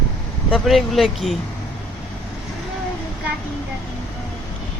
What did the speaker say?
তারপরে এগুলো কি? Cutting cutting.